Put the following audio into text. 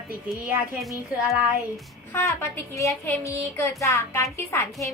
ฏิกิริยาเคมีคืออะไร ค่ะ ปฏิกิริยาเคมีเกิดจากการที่สารเค